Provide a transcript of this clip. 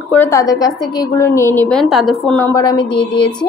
করে তাদের কাছ থেকে এগুলো নিয়ে নেবেন। তাদের ফোন নাম্বার আমি দিয়ে দিয়েছি।